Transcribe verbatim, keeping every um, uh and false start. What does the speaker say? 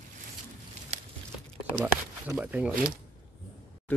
Sahabat, sahabat tengok ni.